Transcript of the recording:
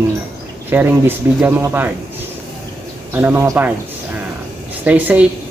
Sharing this video mga pards. Ano mga pards? Stay safe.